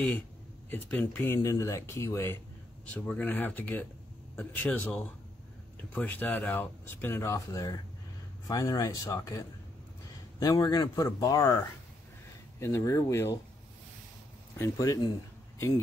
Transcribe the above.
It's been peened into that keyway, so we're gonna have to get a chisel to push that out, spin it off of there, find the right socket. Then we're gonna put a bar in the rear wheel and put it in